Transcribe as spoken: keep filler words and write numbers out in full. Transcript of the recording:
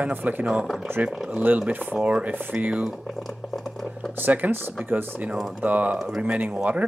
Kind of like, you know, drip a little bit for a few seconds because, you know, the remaining water.